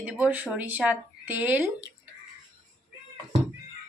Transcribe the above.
দেবো সরিষার তেল।